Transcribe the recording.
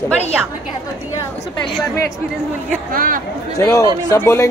बढ़िया। कह तो दिया, उसे पहली बार में एक्सपीरियंस मिल गया। हाँ, चलो सब बोलेंगे।